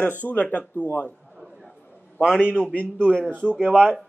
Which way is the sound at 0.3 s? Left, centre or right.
Left.